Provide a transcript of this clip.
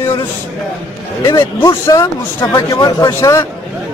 Evet, Bursa Mustafa Kemal Paşa.